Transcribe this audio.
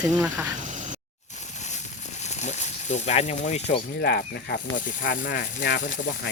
ถึงแล้วค่ะ ลูกหลานยังไม่มีโชคมีลาภนะครับงวดที่ผ่านมาญาเพิ่นก็บ่ให้